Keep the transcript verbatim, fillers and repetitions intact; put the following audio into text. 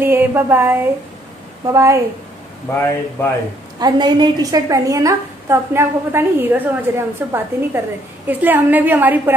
Bye bye bye bye bye. आज नई नई टी शर्ट पहनी है ना, तो अपने आप को पता नहीं हीरो समझ रहे हैं, हमसे बातें नहीं कर रहे, इसलिए हमने भी हमारी।